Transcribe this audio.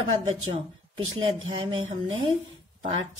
बच्चों, पिछले अध्याय में हमने पाठ